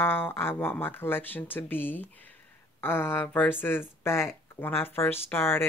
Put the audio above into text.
I want my collection to be versus back when I first started.